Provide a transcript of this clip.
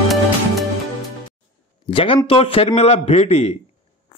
జగన్తో షర్మిల భేటీ.